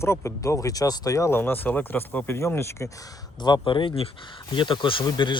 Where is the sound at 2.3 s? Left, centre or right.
Left.